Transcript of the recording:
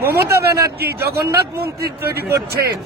মমতা ব্যানার্জি জগন্নাথ মন্দির তৈরি করছে।